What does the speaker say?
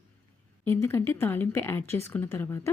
ఎందుకంటే తాలింపు యాడ్ చేసుకున్న తర్వాత.